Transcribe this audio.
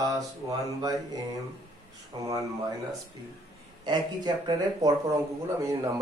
Plus one by M সমান minus P. একই চ্যাপ্টারের পরপর অঙ্কগুলো আমি নাম্বার।